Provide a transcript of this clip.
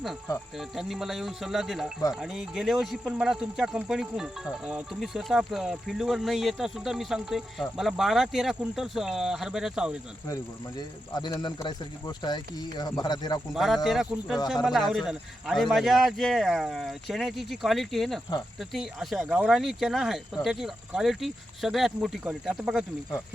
ना, तर त्यांनी मला येऊन सल्ला दिला. आणि गेल्या वर्षी पण मला तुमच्या कंपनीकडून तुम्ही स्वतः फील्डवर नाही येता सुद्धा मी सांगतोय, मला 12-13 क्विंटल हरभऱ्याचा आवरेज आला. Very good. म्हणजे अभिनंदन करायसारखी गोष्ट आहे की 12-13 क्विंटल. 12-13 क्विंटलचं मला आवरेज आलं. आणि माझ्या जे चण्याची जी क्वालिटी आहे ना, तर ती अशा गावरानी चणा आहे, पण त्याची क्वालिटी सगळ्यात मोठी क्वालिटी. आता बघा तुम्ही.